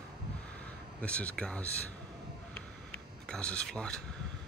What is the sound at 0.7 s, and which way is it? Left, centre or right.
Speech, centre.